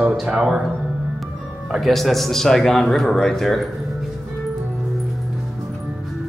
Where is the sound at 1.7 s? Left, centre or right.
Centre.